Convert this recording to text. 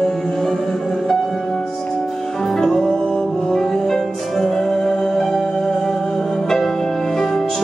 Jest obojętne.